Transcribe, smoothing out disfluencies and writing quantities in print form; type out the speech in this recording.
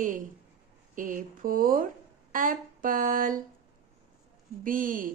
A for apple. B.